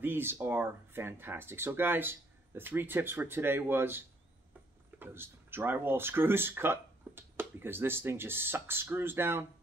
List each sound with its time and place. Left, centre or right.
0.0 s speech: right